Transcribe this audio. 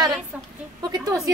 Porque tú sí.